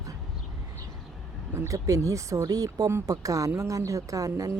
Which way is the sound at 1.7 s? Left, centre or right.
Right.